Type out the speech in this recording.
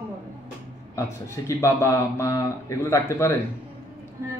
বলে। আচ্ছা, সে কি বাবা মা এগুলো ডাকতে পারে? হ্যাঁ।